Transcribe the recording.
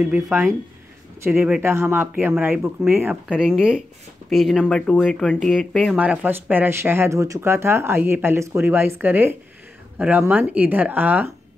Will be fine. चलिए बेटा, हम आपकी अमराई बुक में अब करेंगे पेज नंबर 28 28 पे। हमारा फर्स्ट पैरा शहद हो चुका था। आइए पहले इसको रिवाइज करें। रमन इधर आ।